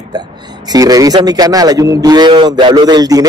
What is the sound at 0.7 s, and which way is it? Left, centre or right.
A man's voice, centre.